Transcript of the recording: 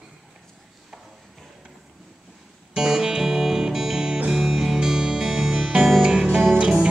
(no speech)